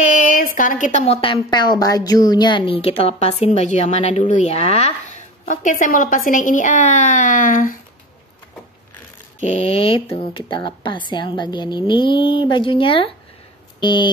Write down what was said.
Oke, sekarang kita mau tempel bajunya nih. Kita lepasin baju yang mana dulu ya. Oke, saya mau lepasin yang ini ah. Oke, tuh kita lepas yang bagian ini bajunya. Nih.